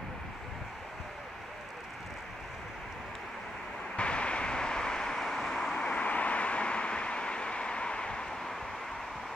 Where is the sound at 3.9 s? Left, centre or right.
Left.